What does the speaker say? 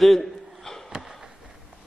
Един.